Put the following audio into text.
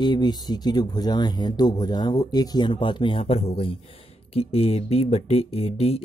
ABC की जो भुजाएं हैं, दो भुजाएं, वो एक ही अनुपात में यहाँ पर हो गई कि AB बटे AD।